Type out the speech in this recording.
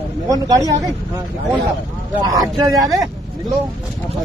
कौन गाड़ी आ गई? कौन ला? निकलो।